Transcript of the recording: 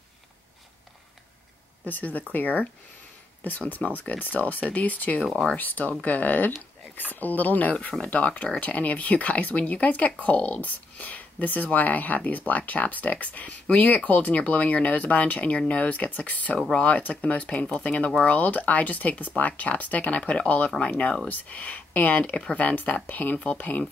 This is the clear. This one smells good still. So these two are still good. A little note from a doctor to any of you guys. When you guys get colds, this is why I have these black chapsticks. When you get colds and you're blowing your nose a bunch and your nose gets like so raw, it's like the most painful thing in the world. I just take this black chapstick and I put it all over my nose, and it prevents that painful, painful